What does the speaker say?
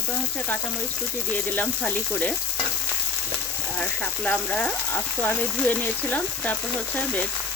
হচ্ছে কাঁচামরিচ কুচি দিয়ে দিলাম ফালি করে। আর শাপলা আমরা আস্ত আগে ধুয়ে নিয়েছিলাম, তারপর হচ্ছে বেশ।